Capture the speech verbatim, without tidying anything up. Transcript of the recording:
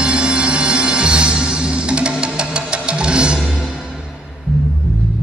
(no speech)